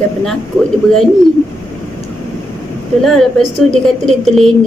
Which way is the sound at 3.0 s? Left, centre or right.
Centre.